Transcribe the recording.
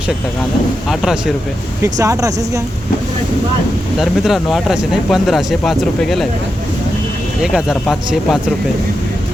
शकता कांदा 1800 रुपये फिक्स, 1800च घ्या. तर मित्रांनो, 1800 नाही, 1505 रुपये गेला आहे, 1505 रुपये.